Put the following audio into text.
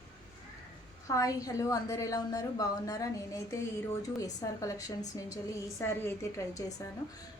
Hi, hello, అందరు ఎలా ఉన్నారు? బాగున్నారా? నేనైతే ఈరోజు ఎస్ఆర్ కలెక్షన్స్ నుంచి వెళ్ళి ఈ శారీ అయితే ట్రై చేశాను.